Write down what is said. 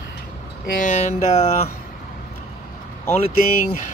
And only thing